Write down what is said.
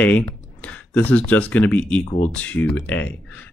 A, this is just going to be equal to A.